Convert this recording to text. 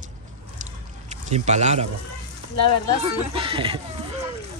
Sin palabras, po. La verdad, sí.